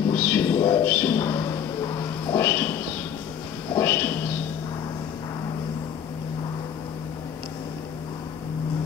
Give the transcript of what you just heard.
Questions. Questions. Questions.